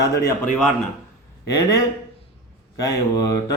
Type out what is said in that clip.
રાદડિયા પરિવારના, એને કાંઈ.